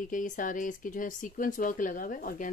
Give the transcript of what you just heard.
ठीक है, ये सारे इसकी जो है सीक्वेंस वर्क लगा हुआ है।